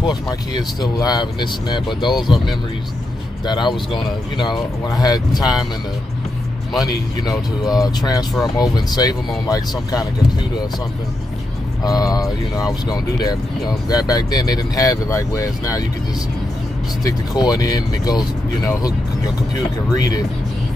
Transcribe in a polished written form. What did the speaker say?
Course, my kid's still alive and this and that, but those are memories that I was gonna, you know, when I had time and the money, you know, to transfer them over and save them on like some kind of computer or something. You know, I was gonna do that. You know, that back then they didn't have it like whereas now you could just stick the cord in and it goes, you know, hook your computer can read it.